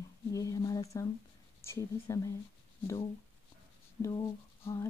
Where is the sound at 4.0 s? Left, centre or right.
Centre.